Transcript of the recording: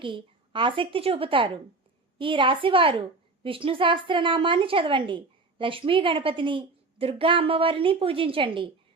ఆసక్తి చూపుతారు. ఈ రాశివారు విష్ణు సహస్రనామాన్ని చదవండి. లక్ష్మీ గణపతిని, దుర్గా అమ్మవారిని పూజించండి.